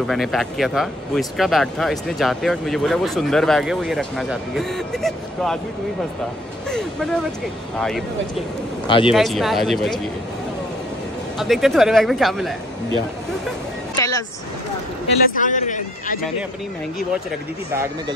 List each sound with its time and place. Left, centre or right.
0.0 s speech: centre
8.8 s speech: centre
9.1 s speech: centre
11.3 s speech: centre
13.9 s a sound: centre
15.2 s a man's voice: left